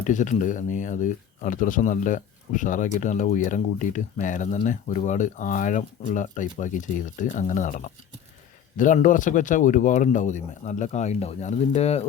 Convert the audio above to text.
വെച്ചിട്ടുണ്ട്. ഇനി അത് അടുത്ത ദിവസം നല്ല ഉഷാറാക്കിയിട്ട് നല്ല ഉയരം കൂട്ടിയിട്ട് മേലെ തന്നെ ഒരുപാട് ആഴം ഉള്ള ടൈപ്പാക്കി ചെയ്തിട്ട് അങ്ങനെ നടണം. ഇത് 2 വർഷമൊക്കെ വെച്ചാൽ ഒരുപാടുണ്ടാവും ഇതിന്മേൽ, നല്ല കായുണ്ടാവും. ഞാനിതിന്റെ.